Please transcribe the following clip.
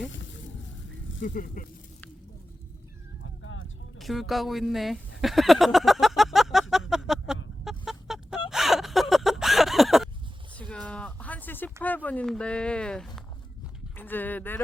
귤 까고 있네. 지금 1시 18분인데 이제 내려.